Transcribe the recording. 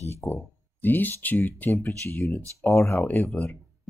Equal. These two temperature units are, however,